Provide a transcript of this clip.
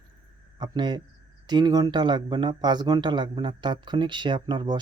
আপনি 3 ঘন্টা লাগবে না, 5 ঘন্টা লাগবে না, তাৎক্ষণিক সে আপনার বশ।